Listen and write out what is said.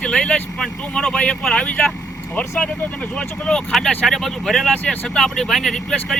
લઈ લઈશ, પણ તું મારો ભાઈ એકવાર આવી જા. વરસાદ હતો, તમે જોઈ શકો છો, ખાડા ચારે બાજુ ભરેલા છે, છતાં આપણી ભાઈને રિક્વેસ્ટ કરી.